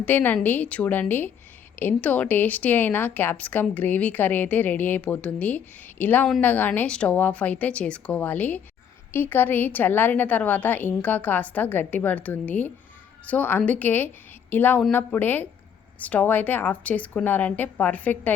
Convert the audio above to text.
అంతేనండి, చూడండి ఎంతో టేస్టీ అయిన capsicum gravy curry అయితే రెడీ అయిపోతుంది. ఇలా ఉండగానే స్టవ్ ఆఫ్ అయితే చేసుకోవాలి. ఈ కర్రీ చల్లారిన తర్వాత ఇంకా కాస్త గట్టిపడుతుంది. సో అందుకే ఇలా ఉన్నప్పుడే స్టవ్ అయితే ఆఫ్ చేసుకున్నారంటే పర్ఫెక్ట్.